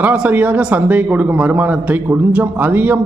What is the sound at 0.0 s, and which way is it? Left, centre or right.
Speech, centre.